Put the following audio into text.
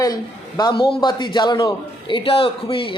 বা মোমবাতি জ্বালানো, এটা খুবই।